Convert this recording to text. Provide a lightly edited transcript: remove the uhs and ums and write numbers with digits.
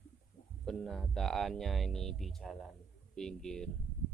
Penataannya ini di jalan pinggir.